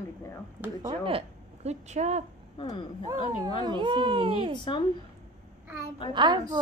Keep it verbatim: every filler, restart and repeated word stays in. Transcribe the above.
It now. Good You found job. It. Good job. Hmm. Only one more thing. We need some Eyebrows.